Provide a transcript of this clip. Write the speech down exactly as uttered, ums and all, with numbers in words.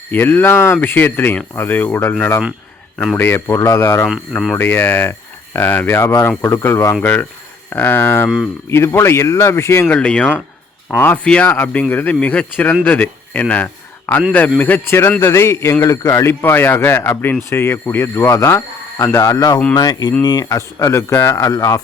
எல்லா விஷயத்துலேயும், அது உடல் நலம், நம்முடைய பொருளாதாரம், நம்முடைய அஹ், வியாபாரம், கொடுக்கல் வாங்கல், ஆம், இது போல் எல்லா விஷயங்கள்லையும் ஆஃபியா அப்படிங்கிறது மிகச்சிறந்தது. என்ன, அந்த மிகச்சிறந்ததை எங்களுக்கு அளிப்பாயாக அப்படின்னு செய்யக்கூடிய துவா தான் அந்த அல்லாஹும்ம இன்னி அஸ்அலுக்க அல்.